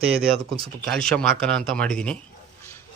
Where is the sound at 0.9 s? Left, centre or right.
Centre.